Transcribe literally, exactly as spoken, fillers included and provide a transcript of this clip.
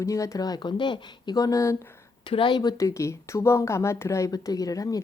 무늬가 들어갈 건데 이거는 드라이브 뜨기, 두 번 감아 드라이브 뜨기를 합니다.